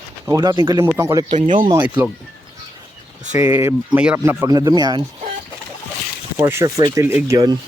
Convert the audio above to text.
Huwag natin kalimutan kolektahin yung mga itlog. Kasi mahirap na pag nadumihan. For sure fertile egg yun.